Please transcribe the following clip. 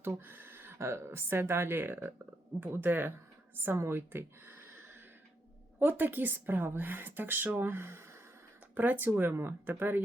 Все далі буде само йти. От такі справи. Так що працюємо. Тепер.